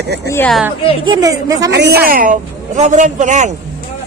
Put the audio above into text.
Iya. Iki ndek sampe Iya, Roberan penan.